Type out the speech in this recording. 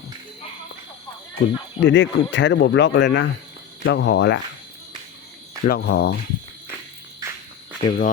คุณเดี๋ยวนี้ใช้ระบบล็อกเลยนะ ล็อกหอละ ล็อกหอ เรียบร้อย